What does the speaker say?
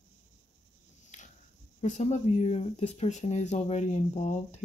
For some of you, this person is already involved.